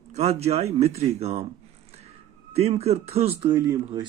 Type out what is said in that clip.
کتھ جایہِ؟ مِتری گام۔ تٔمۍ کٔر تھٔز تعلیٖم حٲصِل۔